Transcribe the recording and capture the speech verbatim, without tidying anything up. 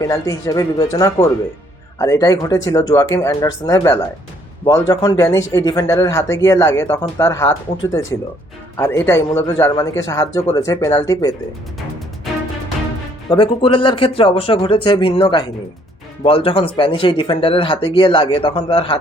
Penalty হিসেবে বিবেচনা করবে। আর এটাই ঘটেছিল জোয়াকিম অ্যান্ডারসনের বেলায়। বল যখন ড্যানিশ এই ডিফেন্ডারের হাতে গিয়ে লাগে তখন তার হাত উঁচুতে ছিল, আর এটাই মূলত জার্মানিকে সাহায্য করেছে পেনাল্টি পেতে। তবে কুকুরেল্লার ক্ষেত্রে অবশ্য ঘটেছে ভিন্ন কাহিনী। বল যখন স্প্যানিশ এই ডিফেন্ডারের হাতে গিয়ে লাগে তখন তার হাত।